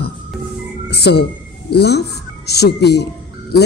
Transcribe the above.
So love should be.